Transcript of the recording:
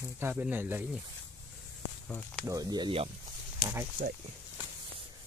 Ra bên này lấy nhỉ. Thôi, đổi địa điểm hái vậy.